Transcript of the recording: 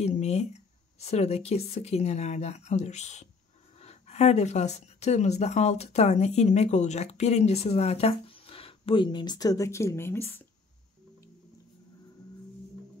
İlmeği sıradaki sık iğnelerden alıyoruz. Her defasında tığımızda 6 tane ilmek olacak. Birincisi zaten bu ilmeğimiz, tığdaki ilmeğimiz.